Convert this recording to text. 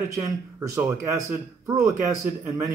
Catechin, ursolic acid, ferulic acid, and many